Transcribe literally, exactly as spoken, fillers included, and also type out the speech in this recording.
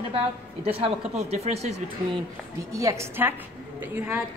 About. It does have a couple of differences between the E X Tech that you had.